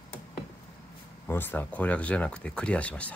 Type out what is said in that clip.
モンスター攻略じゃなくてクリアしました。